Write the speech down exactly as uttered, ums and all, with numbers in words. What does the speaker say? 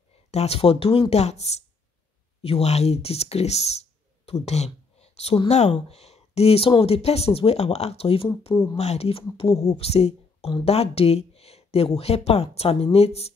That for doing that, you are a disgrace to them. So now, the some of the persons where our actor even put mind, even put hope, say on that day, they will help her terminate.